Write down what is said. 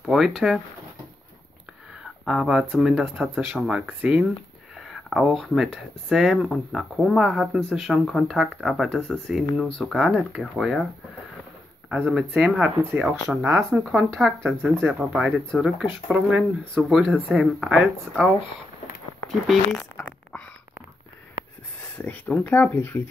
Beute, aber zumindest hat sie schon mal gesehen. Auch mit Sam und Nakoma hatten sie schon Kontakt, aber das ist ihnen nur so gar nicht geheuer. Also mit Sam hatten sie auch schon Nasenkontakt, dann sind sie aber beide zurückgesprungen, sowohl der Sam als auch die Babys. Ach, es ist echt unglaublich, wie